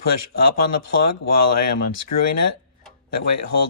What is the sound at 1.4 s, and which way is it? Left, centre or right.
Speech, left.